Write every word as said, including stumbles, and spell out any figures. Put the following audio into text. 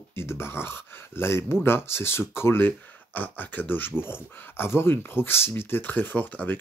Idbarach. La Emouna, c'est se coller à Akadosh Baruch Hu. Avoir une proximité très forte avec